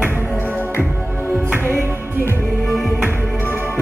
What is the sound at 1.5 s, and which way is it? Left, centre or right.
Music, right.